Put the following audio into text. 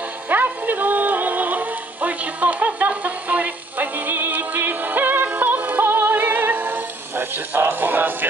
5 минут. Бой часов раздастся вскоре, помиритесь все, кто в ссоре. На часах у нас.